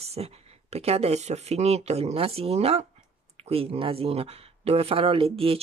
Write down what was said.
Perché adesso ho finito il nasino, qui il nasino dove farò le 10.